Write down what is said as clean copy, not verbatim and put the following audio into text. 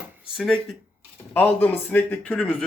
Sineklik aldığımız sineklik tülümüzü.